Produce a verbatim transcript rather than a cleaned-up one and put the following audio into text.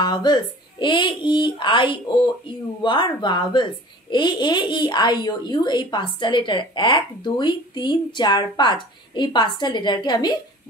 Vowels, A E I O U R vowels. এই A E I O U এই পাঁচটা letter, এক দুই তিন চার পাঁচ, এই পাঁচটা লেটারকে আমি।